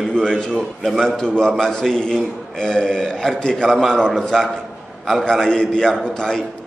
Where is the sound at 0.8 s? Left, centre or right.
Centre.